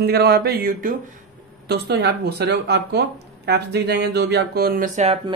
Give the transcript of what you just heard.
दिख रहा हूँ यहाँ पे यूट्यूब। दोस्तों यहाँ पे बहुत सारे आपको ऐप्स दिख जाएंगे, जो भी आपको उनमें से ऐप।